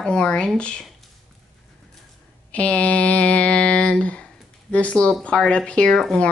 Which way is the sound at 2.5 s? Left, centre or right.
Left.